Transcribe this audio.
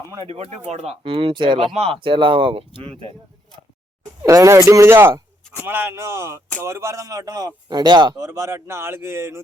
அம்மன் அடி போட்டு போடுதான். ம், சரில. பாப்பமா? சரிலாம், பார்ப்போம். ம், சரி. என்ன வெட்டி முடிஞ்சா? ஆமாடா, இன்னும் ஒரு பார் தான் வெட்டணும். அப்படியா? ஒரு பார் வெட்டினா ஆளுக்கு.